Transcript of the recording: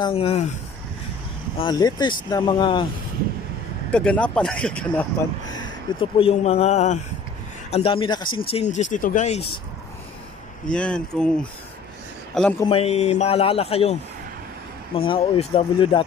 Ang latest na mga kaganapan. Ito po yung mga, ang dami na kasing changes dito, guys. Yan, kung alam ko may maalala kayo mga OFW dati.